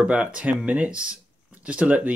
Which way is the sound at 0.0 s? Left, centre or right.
Right.